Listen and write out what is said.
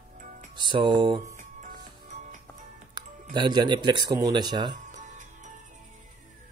So, dahil dyan, i-flex ko muna siya.